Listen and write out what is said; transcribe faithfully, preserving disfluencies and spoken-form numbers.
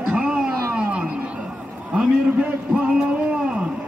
Қанд Амирбек паҳлавон.